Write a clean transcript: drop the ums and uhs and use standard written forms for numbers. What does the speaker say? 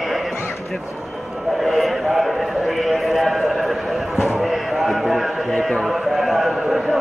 ఇద్దరు.